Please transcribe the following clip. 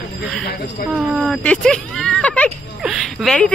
Tasty. Very.